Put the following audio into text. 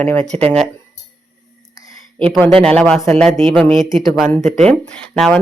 பண்ணி வச்சுட்டேங்க. இப்போ வந்து நிலவாசலில் தீபம் ஏற்றிட்டு வந்துட்டு நான் வந்து.